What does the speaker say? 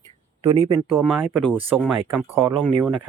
ตัวนี้เป็นตัวไม้ประดู่ทรงใหม่กำคอล่องนิ้วนะค